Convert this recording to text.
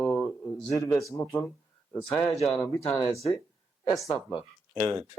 Zirvesi Mut'un sayacağının bir tanesi esnaflar. Evet.